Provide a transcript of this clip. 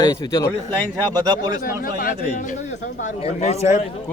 રહીશું, ચલો. Police line છે, આ બધા પોલીસ માણસો અહીંયા જ રહી છે. એમ નહીં સાહેબ.